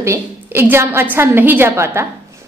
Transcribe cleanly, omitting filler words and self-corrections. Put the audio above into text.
Exam अच्छा नहीं जा पाता।